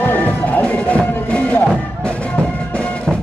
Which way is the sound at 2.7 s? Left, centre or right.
Centre.